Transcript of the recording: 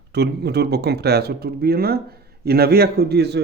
Турбокомпресор, турбіна. І на виході з